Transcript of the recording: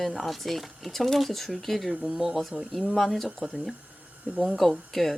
아직 이 청경채 줄기를 못 먹어서 잎만 해줬거든요. 뭔가 웃겨요.